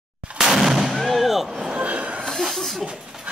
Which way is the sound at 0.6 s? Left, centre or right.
Centre.